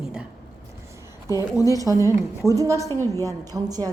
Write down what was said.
네, 오늘 저는 고등학생을 위한 경제학.